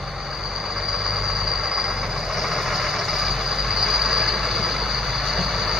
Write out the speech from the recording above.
(no speech)